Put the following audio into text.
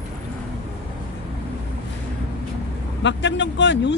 막장 정권.